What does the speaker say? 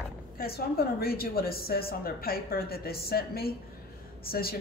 Okay, so I'm going to read you what it says on their paper that they sent me. It says your